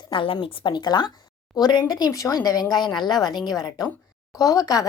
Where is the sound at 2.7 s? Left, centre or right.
Left.